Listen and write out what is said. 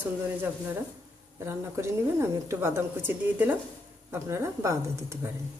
পছন্দ অনুযায়ী আপনারা রান্না করে নেবেন। আমি একটু বাদাম কুচি দিয়ে দিলাম, আপনারা বাদও দিতে পারেন।